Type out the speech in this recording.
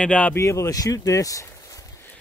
And be able to shoot this.